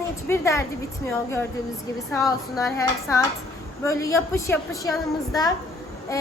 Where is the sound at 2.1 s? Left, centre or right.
Centre.